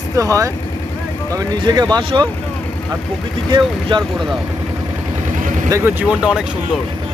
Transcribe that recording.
হয় তবে নিজেকে বাসো আর প্রকৃতিকে উজাড় করে দাও, দেখবে জীবনটা অনেক সুন্দর।